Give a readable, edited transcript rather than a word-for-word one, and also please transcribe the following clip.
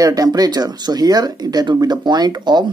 Temperature. So here that will be the point of